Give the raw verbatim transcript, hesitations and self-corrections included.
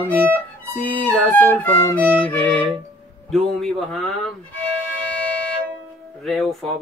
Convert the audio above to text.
می، سی لا سل فا می ره، دو می با هم، ره و فا.